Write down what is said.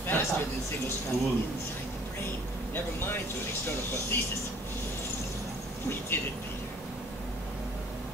Faster than signals travel inside the brain. Never mind through an external prosthesis. We did it, Peter.